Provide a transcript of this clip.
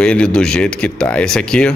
Ele do jeito que tá. Esse aqui,